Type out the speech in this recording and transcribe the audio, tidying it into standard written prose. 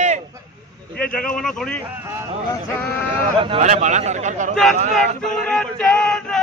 ये जगह बना थोड़ी। अरे बड़ा सरकार करो।